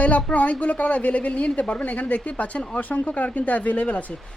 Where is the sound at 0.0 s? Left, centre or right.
Left.